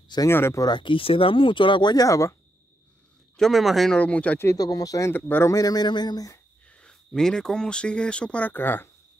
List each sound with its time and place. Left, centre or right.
0.3 s speech: left
0.6 s speech: left
2.0 s speech: left
3.3 s speech: centre
3.9 s speech: centre
4.6 s speech: left
5.1 s speech: left
5.5 s speech: left
6.7 s speech: centre